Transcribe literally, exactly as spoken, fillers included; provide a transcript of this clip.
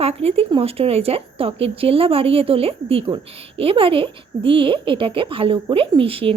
প্রাকৃতিক ময়শ্চারাইজার, ত্বকের জেল্লা বাড়িয়ে তোলে দ্বিগুণ। এবারে দিয়ে এটাকে ভালো করে মিশিয়ে।